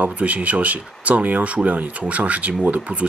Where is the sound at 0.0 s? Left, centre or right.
Right.